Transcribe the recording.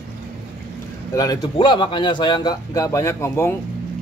Dan itu pula makanya saya nggak banyak ngomong.